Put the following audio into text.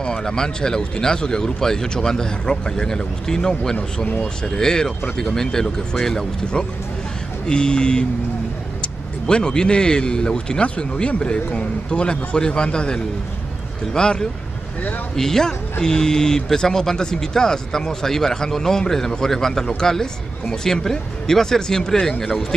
A la Mancha del Agustinazo, que agrupa 18 bandas de rock allá en el Agustino. Bueno, somos herederos prácticamente de lo que fue el Agustín Rock. Y bueno, viene el Agustinazo en noviembre con todas las mejores bandas del barrio. Y ya, y empezamos bandas invitadas, estamos ahí barajando nombres de las mejores bandas locales, como siempre. Y va a ser siempre en el Agustino.